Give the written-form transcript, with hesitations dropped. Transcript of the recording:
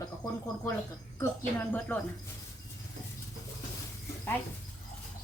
แล้วก็คนๆๆ แล้วก็กึกกินมันเบิดโลดนะ ไป